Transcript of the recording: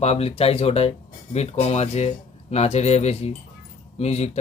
Public চাইছে ওটাই, bit কম আছে, নাচের এ বেশি, মিউজিকটা।